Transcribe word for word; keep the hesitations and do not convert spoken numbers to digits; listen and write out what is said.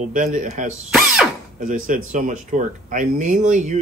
Bend it. It has, as I said, so much torque. I mainly use